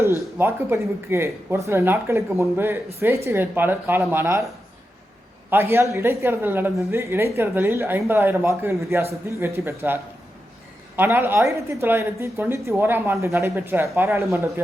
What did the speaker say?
வாக்குப்பதிவுக்கு ஒரு சில நாட்களுக்கு முன்பு சுயேட்சை வேட்பாளர் காலமானார். ஆகையால் இடைத்தேர்தல் நடந்தது. இடைத்தேர்தலில் 50,000 வாக்குகள் வித்தியாசத்தில் வெற்றி பெற்றார். ஆனால் 1991ஆம் ஆண்டு நடைபெற்ற பாராளுமன்ற